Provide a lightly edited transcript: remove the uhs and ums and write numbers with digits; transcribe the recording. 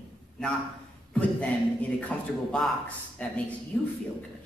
Not put them in a comfortable box that makes you feel good.